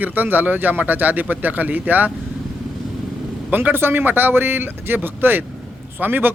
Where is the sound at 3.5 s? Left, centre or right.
Right.